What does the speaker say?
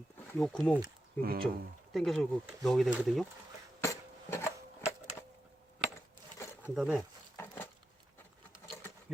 요 구멍 여기 있죠. 당겨서 이거 넣게 되거든요. 한 다음에.